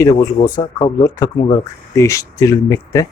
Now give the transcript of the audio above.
De bozuk olsa kabloları takım olarak değiştirilmekte.